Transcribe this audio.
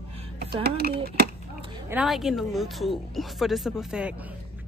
Found it. And I like getting the little tube for the simple fact.